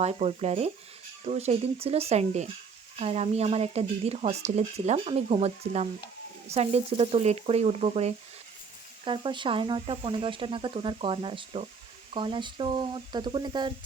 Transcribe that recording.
হয় পোর্ট ব্লেয়ারে। তো সেই দিন ছিল সানডে, আর আমি আমার একটা দিদির হস্টেলে ছিলাম, আমি ঘুমোচ্ছিলাম। সানডে ছিল তো লেট করেই উঠবো করে। তারপর 9:30 9:45 নাগাদ ওনার কল আসলো। ততক্ষণে তার।